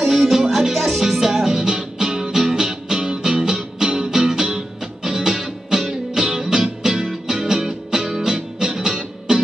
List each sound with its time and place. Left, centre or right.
0.0 s music: centre